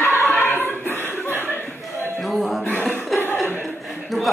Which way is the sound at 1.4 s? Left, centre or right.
Left.